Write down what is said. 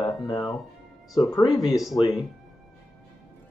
That now. So previously,